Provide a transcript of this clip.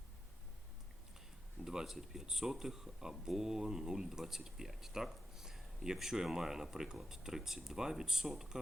25 сотих або 0,25. Так? Якщо я маю, наприклад, 32%,